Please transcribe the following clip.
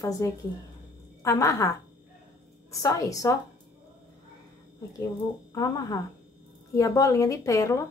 Fazer aqui, amarrar. Só isso, ó. Aqui eu vou amarrar. E a bolinha de pérola.